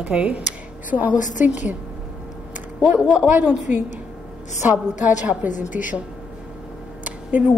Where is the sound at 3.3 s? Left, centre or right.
Right.